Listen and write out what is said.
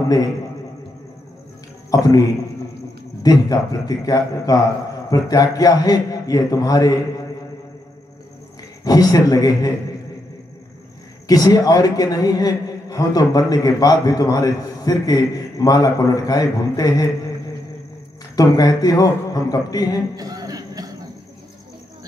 ने अपनी देह का परित्याग किया है, ये तुम्हारे ही सिर लगे हैं, किसी और के नहीं है। हम तो मरने के बाद भी तुम्हारे सिर के माला को लटकाए घूमते हैं, तुम कहते हो हम कपटी हैं।